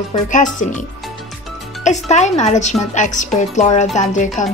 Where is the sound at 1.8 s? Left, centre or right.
Left.